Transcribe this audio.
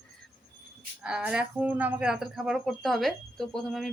আর এখন আমাকে রাতের খাবারও করতে হবে। তো প্রথমে আমি